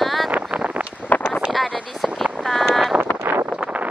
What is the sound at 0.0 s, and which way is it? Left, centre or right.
Vehicle, centre.